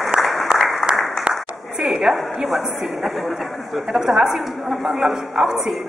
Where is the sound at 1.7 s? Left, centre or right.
Centre.